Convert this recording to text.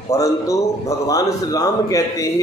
परंतु भगवान श्री राम कहते हैं।